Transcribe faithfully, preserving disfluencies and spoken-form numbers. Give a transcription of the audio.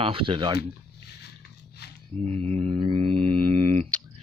After I mm,